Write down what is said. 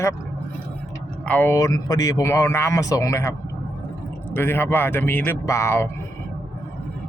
ครับ เอาพอดีผมเอาน้ำมาส่งเลยครับ ดูสิครับว่าจะมีหรือเปล่า